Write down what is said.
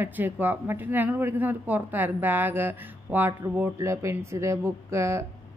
വെച്ചേക്കുക. മറ്റേ ഞങ്ങൾ പഠിക്കുന്ന സമയത്ത് പുറത്തായിരുന്നു bag, water bottle, pencil, book.